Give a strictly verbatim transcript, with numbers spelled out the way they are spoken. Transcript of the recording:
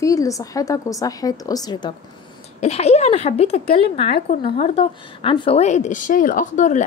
لصحتك وصحة أسرتك. الحقيقة أنا حبيت أتكلم معاكم النهاردة عن فوائد الشاي الأخضر.